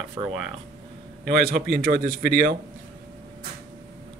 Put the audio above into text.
For a while. Anyways, hope you enjoyed this video.